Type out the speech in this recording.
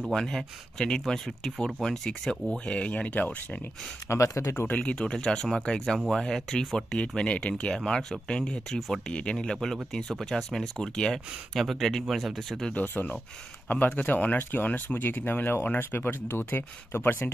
1 है, credit points 54.6 है, ओ है, यानी कि आउटस्टैंडिंग। अब बात करते हैं टोटल की। टोटल 400 मार्क का एग्जाम हुआ है, 348 मैंने अटेंड किया है, मार्क्स ऑब्टेन्ड है 348, यानी लगभग लगभग 350 मैंने स्कोर किया है। यहाँ पर क्रेडिट पॉइंट्स आप देख सकते हो 209। अब बात करते हैं ऑनर्स की। ऑनर्स मुझे कितना मिला? ऑनर्स पेपर 2 थे तो परसेंटेज।